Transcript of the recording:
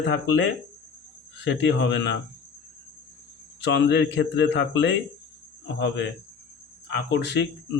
থাকলে সেটি হবে না, চন্দ্রের ক্ষেত্রে থাকলেই হবে আকস্মিক।